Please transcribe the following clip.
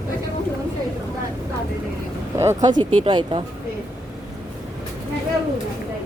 เออเขาสิติดไว้ต่อ แม่ก็รู้นะได้